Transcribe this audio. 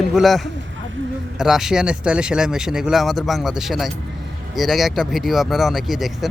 এগুলা রাশিয়ান স্টাইলের সেলাই মেশিন, এগুলো আমাদের বাংলাদেশে নাই। এর আগে একটা ভিডিও আপনারা অনেকেই দেখছেন।